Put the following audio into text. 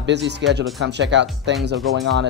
Busy schedule to come check out things that are going on.